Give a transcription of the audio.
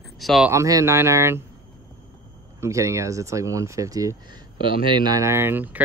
So I'm hitting 9 iron. I'm kidding, guys. It's like 150. But I'm hitting 9 iron.